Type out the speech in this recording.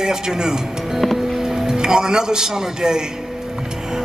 Afternoon, on another summer day,